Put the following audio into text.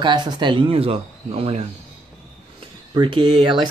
Essas telinhas, ó, dá uma olhada. Porque ela